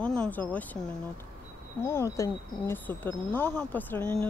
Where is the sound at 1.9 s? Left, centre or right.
Centre.